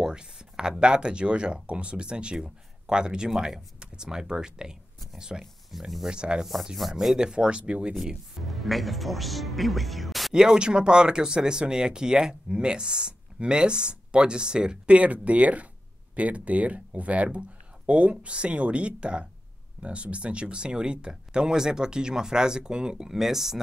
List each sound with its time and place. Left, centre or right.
0.0 s speech: centre
5.4 s speech: centre
6.0 s speech: right
6.9 s speech: centre
7.2 s speech: right
8.4 s speech: centre
10.3 s speech: centre
15.0 s speech: right; by 23.1 s centre
23.1 s speech: centre